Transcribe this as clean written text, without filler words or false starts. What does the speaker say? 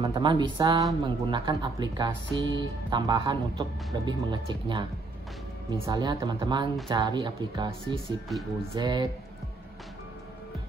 Teman-teman bisa menggunakan aplikasi tambahan untuk lebih mengeceknya. Misalnya teman-teman cari aplikasi CPU-Z.